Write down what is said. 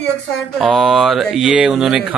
और ये उन्होंने।